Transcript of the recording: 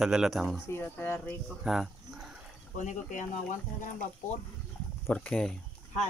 El de elote, amor. Sí, va a quedar rico. Ah. Lo único que ya no aguanta es el gran vapor. ¿Por qué?